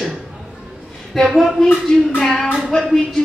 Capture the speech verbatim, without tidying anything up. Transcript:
That what we do now, what we do